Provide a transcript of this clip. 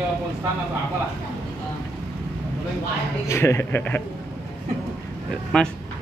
Konstan atau apalah. Mas.